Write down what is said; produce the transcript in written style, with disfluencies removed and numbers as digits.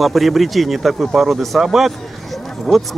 О приобретении такой породы собак. Вот.